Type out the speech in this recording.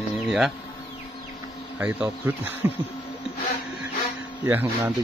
Ini ya, Hai Tobrut yang nanti.